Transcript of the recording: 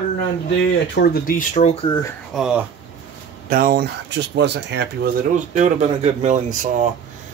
On today, I tore the destroker down. Just wasn't happy with it. It would have been a good milling saw.